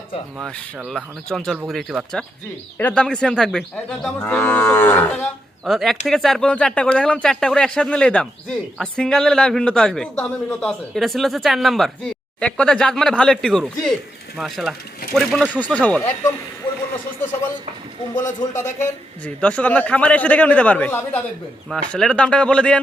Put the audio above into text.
মাশাআল্লাহ, অনেক চঞ্চল প্রকৃতির একটি বাচ্চা। জি। এটার দাম কি সেম থাকবে? এটার দাম সেম 69,000 টাকা। অর্থাৎ 1 থেকে 4 পর্যন্ত চারটা করে দেখালাম, চারটা করে একসাথে নিলে এই দাম। জি। আর সিঙ্গেল নিলে দাম ভিন্নতা আসবে। একটু দামে ভিন্নতা আছে। এটা ছিল হচ্ছে 4 নাম্বার। জি। এক কথায় জাত মানে ভালো একটি গরু। জি। মাশাআল্লাহ, পরিপূর্ণ সুস্থ সবল। একদম পরিপূর্ণ সুস্থ সবল। কুম্বলা ঝুলটা দেখেন। জি, দর্শক আপনার খামারে এসে দেখেও নিতে পারবে। লাভিটা দেখবেন। মাশাআল্লাহ, এটার দামটা বলে দিয়েন।